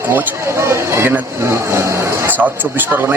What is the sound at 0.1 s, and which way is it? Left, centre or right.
Speech, right.